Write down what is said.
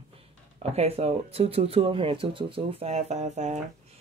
Okay, so 222, I'm hearing 222, 555.